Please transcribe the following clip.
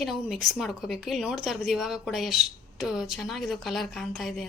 ನಾವು ಮಿಕ್ಸ್ ಮಾಡ್ಕೋಬೇಕು. ಇಲ್ಲಿ ನೋಡ್ತಾ ಇರ್ಬೋದು, ಇವಾಗ ಕೂಡ ಎಷ್ಟು ಚೆನ್ನಾಗಿದು ಕಲರ್ ಕಾಣ್ತಾ ಇದೆ.